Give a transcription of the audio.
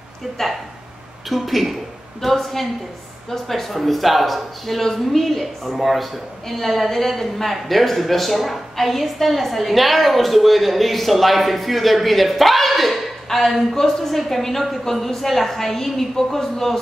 ¿Qué tal? Two people Dos gentes, dos personas from the thousands de los miles on Mars Hill. En la ladera del mar. There's the Besorah. Ahí están las alegrías. Narrow is the way that leads to life, and few there be that find it. Angosto es el camino que conduce a la Jaim y pocos los